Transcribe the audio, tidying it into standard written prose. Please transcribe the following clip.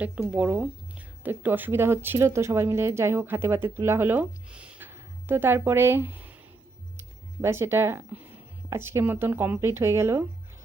একটু বড়, তো একটু অসুবিধা হচ্ছিলো, তো সবাই মিলে যাই হোক হাতে পাতে তোলা হলো। তো তারপরে ব্যাস এটা আজকের মতন কমপ্লিট হয়ে গেল।